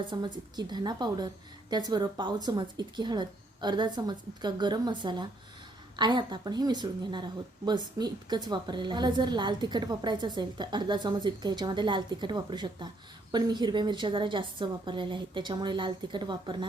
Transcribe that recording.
चमच इतकी धना पावडर, त्याचबरोबर पाव चमच इतकी हळद, अर्धा चमच इतका गरम मसाला आणि आता आपण हे मिसळून घेणार आहोत. बस, मी इतकंच वापरलेलं आहे. मला जर लाल तिखट वापरायचं असेल तर अर्धा चमच इतकं याच्यामध्ये लाल तिखट वापरू शकता, पण मी हिरव्या मिरच्या जरा जास्त वापरलेल्या आहेत, त्याच्यामुळे लाल तिखट वापरणार.